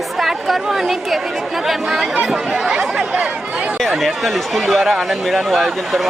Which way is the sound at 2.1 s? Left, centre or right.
Centre.